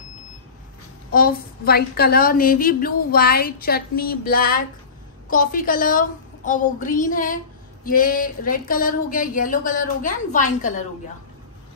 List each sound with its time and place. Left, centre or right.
1.1 s a woman's voice: left